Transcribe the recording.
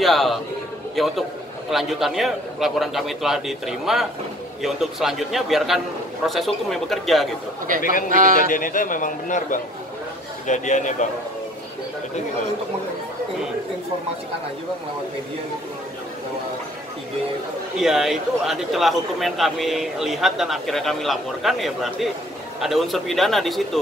Ya untuk kelanjutannya laporan kami telah diterima, ya untuk selanjutnya biarkan proses hukum yang bekerja gitu. Oke, tapi kan di kejadian itu memang benar Bang, kejadiannya Bang. Itu gimana? Untuk menginformasikan aja Bang lewat media gitu, lewat IG. Iya, itu ada celah hukum yang kami lihat dan akhirnya kami laporkan, ya berarti ada unsur pidana di situ.